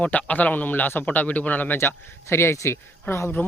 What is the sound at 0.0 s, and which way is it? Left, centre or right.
Speech, left.